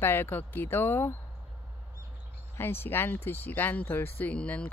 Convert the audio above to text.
발 걷기도 1시간, 2시간 돌 수 있는.